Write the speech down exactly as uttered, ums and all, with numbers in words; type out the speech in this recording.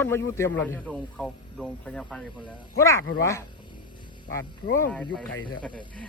มาอยู่เต็มแล้วนี่ อยู่ดงเขาดงพญาไพคนแล้ว โคราชพุ่นวะ ปาดโอ้อยู่ไกลแท้